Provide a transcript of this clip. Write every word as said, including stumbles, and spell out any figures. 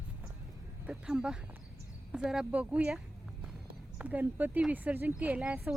तर थांबा जरा बघूया, गणपती विसर्जन केलाय असं.